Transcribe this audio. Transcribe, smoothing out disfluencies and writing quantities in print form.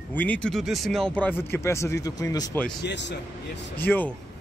We need to do this in our private capacity to clean this place. Yes, sir. Yes, sir. Yo.